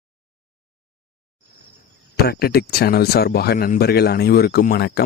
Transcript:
Tractor Tech channel சார்பாக நண்பர்கள் அனைவருக்கும் வணக்கம்.